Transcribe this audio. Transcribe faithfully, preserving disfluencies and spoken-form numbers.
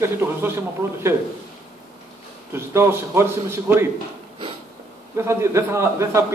Έρχεται ο Χριστός και μου απλώνει το χέρι. Του ζητάω συγχώρεση, με συγχωρεί. Δεν θα, δεν θα, δεν θα